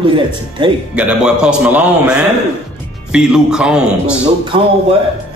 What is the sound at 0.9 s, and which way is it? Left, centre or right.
A man's voice, centre.